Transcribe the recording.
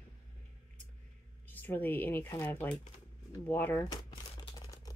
Just really any kind of like water.